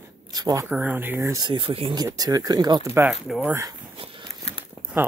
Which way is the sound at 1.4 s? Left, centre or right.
Right.